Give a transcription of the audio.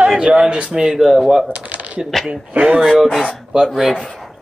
John just made Wario just butt rape.